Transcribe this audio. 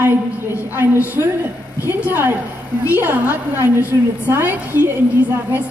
Eigentlich eine schöne Kindheit. Wir hatten eine schöne Zeit hier in dieser